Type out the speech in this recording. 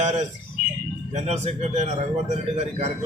TRS general secretary అయిన రఘువర్ధన్ రెడ్డి గారి కార్యక్రమం.